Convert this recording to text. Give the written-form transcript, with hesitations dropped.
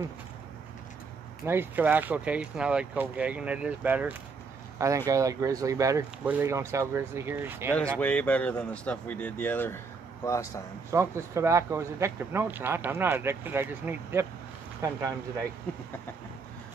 Nice tobacco taste, not like Copenhagen. It is better. I think I like Grizzly better. But they don't sell Grizzly here in Canada. That is way better than the stuff we did the other last time. Smokeless tobacco is addictive. No, it's not. I'm not addicted. I just need to dip 10 times a day.